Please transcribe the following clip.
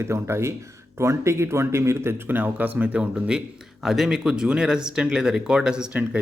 అయితే ఉంటాయి. 20కి 20 మీరు తెచ్చుకునే అవకాశం అయితే ఉంటుంది. అదే మీకు జూనియర్ అసిస్టెంట్ లేదా రికార్డ్ అసిస్టెంట్కి.